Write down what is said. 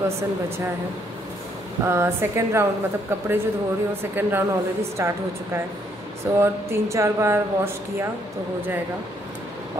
बचा है। Second round मतलब कपड़े जो धो रही हूँ, second round already start हो चुका है। सो और 3-4 बार वॉश किया तो हो जाएगा।